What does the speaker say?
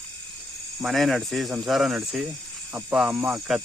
ಮನೆ ನಡೆಸಿ, ಸಂಸಾರ ನಡೆಸಿ, ಅಪ್ಪ, ಅಮ್ಮ, ಅಕ್ಕ.